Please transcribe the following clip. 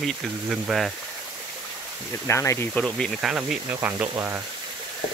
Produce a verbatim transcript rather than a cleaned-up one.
Mịn từ rừng về. Đá này thì có độ mịn khá là mịn, nó khoảng độ.